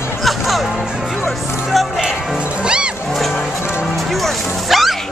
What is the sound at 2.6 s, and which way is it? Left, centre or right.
Music, centre.